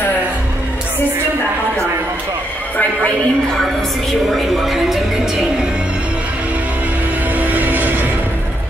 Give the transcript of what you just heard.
System back online. Vibranium cargo secure in Wakandan container.